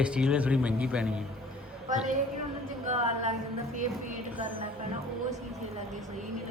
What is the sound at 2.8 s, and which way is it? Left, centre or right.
Speech, right.